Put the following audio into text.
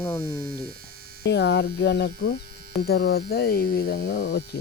ఉంది. ఆర్గానిక్ తర్వాత ఈ విధంగా వచ్చింది.